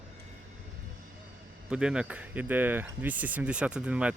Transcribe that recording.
Будинок іде 271 метр.